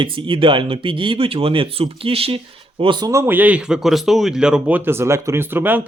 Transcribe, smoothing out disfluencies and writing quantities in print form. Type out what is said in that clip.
Ідеально підійдуть, вони цупкіші. В основному я їх використовую для роботи з електроінструментом.